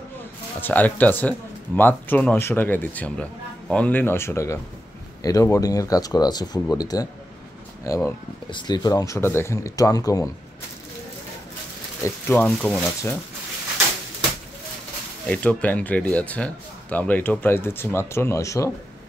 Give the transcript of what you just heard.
আচ্ছা, আরেকটা আছে, মাত্র 900 টাকায় দিচ্ছি আমরা, অনলি 900 টাকা। এটাও বোর্ডিংয়ের কাজ করা আছে ফুল বডিতে, এবং স্লিপের অংশটা দেখেন একটু আনকমন, একটু আনকমন আছে। এটাও প্যান্ট রেডি আছে। তো আমরা এটাও প্রাইস দিচ্ছি মাত্র 900।